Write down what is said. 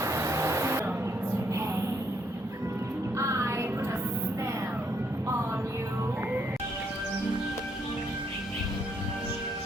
To pay. I put a spell on you.